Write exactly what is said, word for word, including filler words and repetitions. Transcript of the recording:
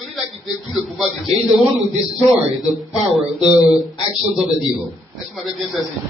Celui-là qui détruit le pouvoir du diable. He is the one who destroys the power, the actions of the devil. Est-ce que vous m'avez bien saisi?